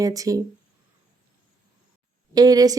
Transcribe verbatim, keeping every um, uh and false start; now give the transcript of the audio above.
নিয়েছি। এই রেসিপি।